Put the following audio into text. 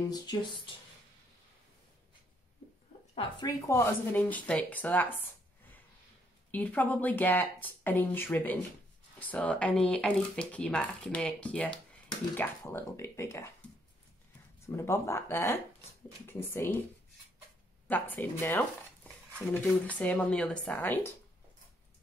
Just about 3/4 of an inch thick, so that's, you'd probably get an inch ribbon. So any thicker, you might have to make your gap a little bit bigger. So I'm going to bob that there, so you can see that's in now. So I'm going to do the same on the other side.